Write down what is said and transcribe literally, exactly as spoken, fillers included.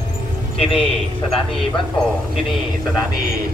ที่นี่สถานีบ้านโป่งที่นี่สถานี